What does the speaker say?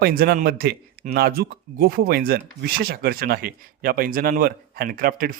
पैंजणांमध्ये नाजूक गोफ पैंजण विशेष आकर्षण आहे. या पैंजणांवर हँडक्राफ्टेड.